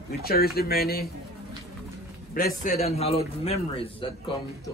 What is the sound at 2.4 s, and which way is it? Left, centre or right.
Speech, left.